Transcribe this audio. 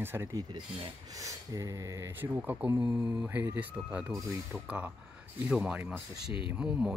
されていてですね、城を囲む塀ですとか土塁とか井戸もありますし、門も。